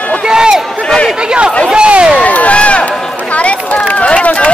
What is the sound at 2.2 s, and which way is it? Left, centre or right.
Crowd, left.